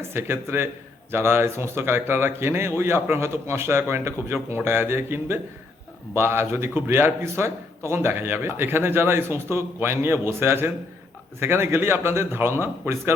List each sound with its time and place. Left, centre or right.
0.0 s a man's voice: right